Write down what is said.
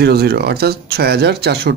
00, অর্থাৎ 6400।